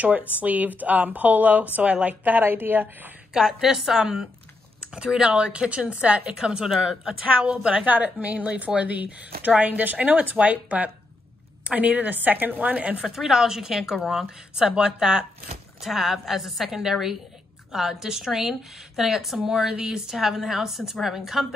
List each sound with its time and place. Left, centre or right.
0.4 s a woman's voice: right
3.3 s a woman's voice: centre
7.1 s a woman's voice: centre
7.8 s a woman's voice: right
13.0 s a woman's voice: centre
15.8 s a woman's voice: centre